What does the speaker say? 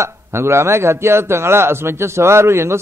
ހަނގުރާމައިގެ ހަތިޔާރުތައް އަޅާ އަސްމައްޗަށް ސަވާރުވެގެން ގޮސް.